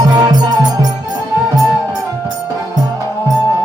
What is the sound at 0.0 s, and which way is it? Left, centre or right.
Music, right.